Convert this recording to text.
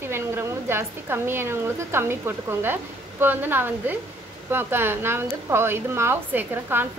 வேணுங்கிறவங்களுக்கு ஜாஸ்தி, கம்மி வேணுங்கிறவங்களுக்கு கம்மி போட்டுக்கோங்க. இப்போ வந்து நான் வந்து இது மாவு சேர்க்குறேன்.